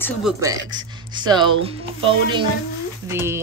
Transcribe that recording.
Two book bags. So folding the